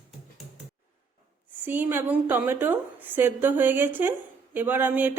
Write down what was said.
সিম এবং টমেটো সেদ্ধ হয়ে গেছে। এবার আমি এটা